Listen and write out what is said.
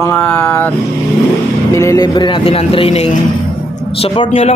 Mga nililibre natin ng training. Support nyo lang.